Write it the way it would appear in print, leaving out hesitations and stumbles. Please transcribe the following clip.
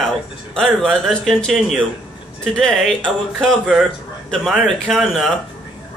Otherwise, let's continue. Today, I will cover the minor arcana.